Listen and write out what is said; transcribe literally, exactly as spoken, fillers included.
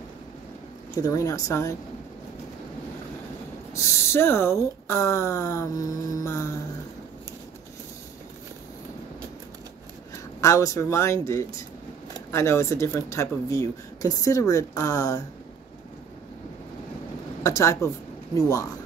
Hear the rain outside? So, um, uh, I was reminded, I know it's a different type of view. Consider it uh, a type of noir.